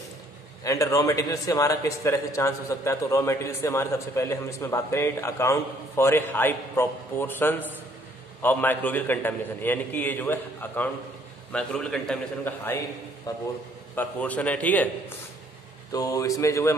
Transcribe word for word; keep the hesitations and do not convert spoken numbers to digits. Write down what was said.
And raw material से हमारा किस तरह से चांस हो सकता है, तो रॉ मटेरियल से हमारे सबसे पहले हम इसमें बात करें, it account for a high proportions of microbial contamination, यानी कि ये जो है account microbial contamination का हाई प्रपोर्शन है, ठीक है। तो इसमें जो है।